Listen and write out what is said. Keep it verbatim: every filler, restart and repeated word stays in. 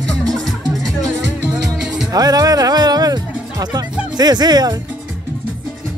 A ver, a ver, a ver, a ver. Hasta... Sí, sí.